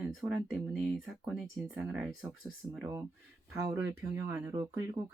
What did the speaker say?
소란 때문에 사건의 진상을 알 수 없었으므로 바울을 병영 안으로 끌고.